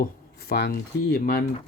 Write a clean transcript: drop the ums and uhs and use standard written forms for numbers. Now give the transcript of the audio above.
ฝั่งที่มัน